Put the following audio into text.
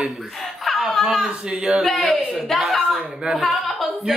I promise you, your lips are not saying none of that. How am I supposed to say